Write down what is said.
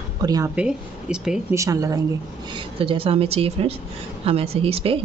और यहाँ पे इस पर निशान लगाएंगे। तो जैसा हमें चाहिए फ्रेंड्स, हम ऐसे ही इस पर।